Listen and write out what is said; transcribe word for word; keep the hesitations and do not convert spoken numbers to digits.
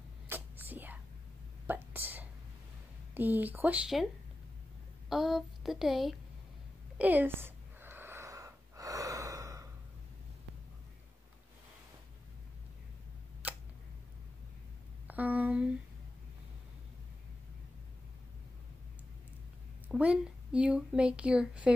So yeah. But the question of the day is, um, when you make your favorite